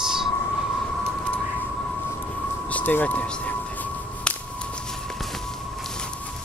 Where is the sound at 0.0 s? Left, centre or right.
Centre.